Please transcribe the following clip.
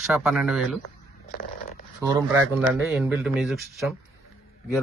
1,12,000. Showroom track ఉందండి. Inbuilt music system. Gear.